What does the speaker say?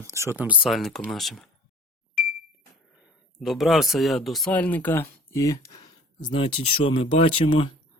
Що там з сальником нашим? Добрався я до сальника і, значить, що ми бачимо?